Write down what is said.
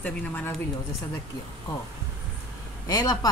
Vitamina maravilhosa, essa daqui, ó. Ela.